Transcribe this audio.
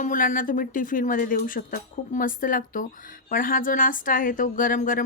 मुलांना तुम्ही टिफिनमध्ये देऊ शकता, खूप मस्त लागतो. पण हा जो नाश्ता आहे तो गरम गरम.